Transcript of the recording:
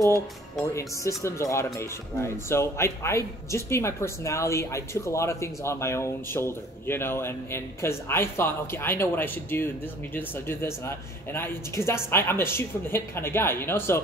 Or in systems or automation, right? So I just being my personality, I took a lot of things on my own shoulder, you know, and because I thought, okay, I know what I should do, and this, let me do this, I do this, and I, because I'm a shoot from the hip kind of guy, you know? So.